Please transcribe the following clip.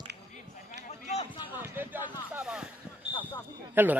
E allora.